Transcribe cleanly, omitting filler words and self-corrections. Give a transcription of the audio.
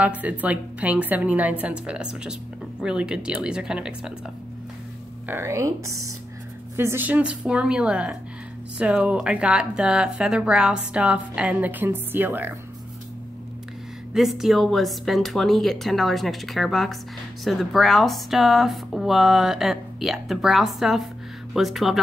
It's like paying 79 cents for this, which is a really good deal. These are kind of expensive. All right. Physicians Formula. So I got the Featherbrow stuff and the concealer. This deal was spend 20, get $10 in extra care bucks. So the brow stuff was, the brow stuff was $12.